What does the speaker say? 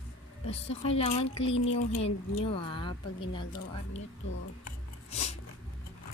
Basta kailangan clean yung hand nyo ha, pag ginagawa nyo to.